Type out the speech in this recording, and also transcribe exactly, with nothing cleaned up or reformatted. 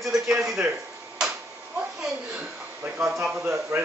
To the candy there. What candy? Like on top of the, right.